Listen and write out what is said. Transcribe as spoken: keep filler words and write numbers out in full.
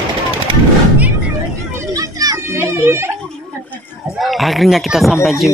Akhirnya kita sampai juga.